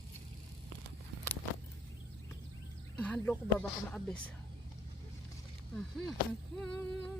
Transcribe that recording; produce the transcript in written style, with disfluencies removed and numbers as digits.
Mahadlok ko ba baka maabis.